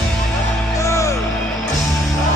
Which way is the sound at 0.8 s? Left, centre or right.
Left.